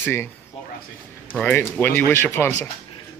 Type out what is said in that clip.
Walt Rossi. Right? When you wish upon.